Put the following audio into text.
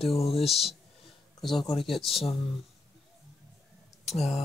Do all this because I've got to get some.